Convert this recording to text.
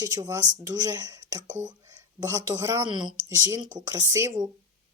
У вас дуже таку багатогранну жінку, красиву.